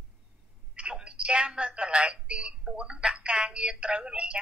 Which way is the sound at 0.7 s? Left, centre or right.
Centre.